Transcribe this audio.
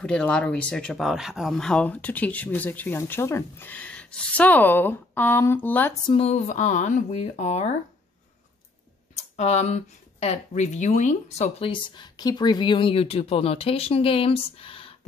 Who did a lot of research about how to teach music to young children. So let's move on. We are at reviewing. So please keep reviewing your Duplo notation games.